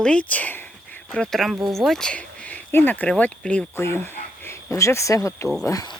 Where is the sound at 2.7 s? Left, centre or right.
Left.